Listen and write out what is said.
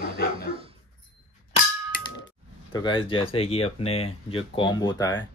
देखना। तो गाइस जैसे कि अपने जो कॉम्ब होता है।